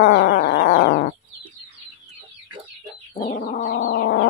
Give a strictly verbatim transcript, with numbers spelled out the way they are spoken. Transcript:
(no speech)